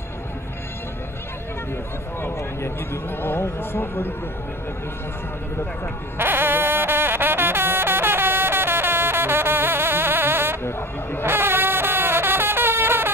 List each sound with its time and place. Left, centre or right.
2.2 s a man's voice: left
6.1 s music: right
11.2 s a sound: right